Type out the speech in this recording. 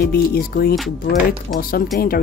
Maybe it's going to break or something. There